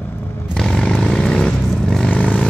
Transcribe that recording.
(no speech)